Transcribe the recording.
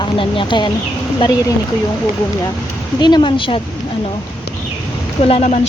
Niya, kaya naririnig ko yung ugong niya. Hindi naman siya, ano, wala naman.